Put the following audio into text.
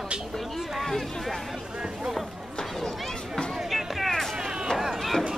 Either he lied or she lied.